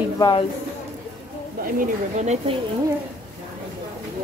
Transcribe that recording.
Vase. But I mean the river nice in here.